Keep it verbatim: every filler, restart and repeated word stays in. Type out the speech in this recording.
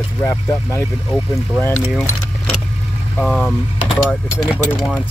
It's wrapped up, not even open, brand new. Um, but if anybody wants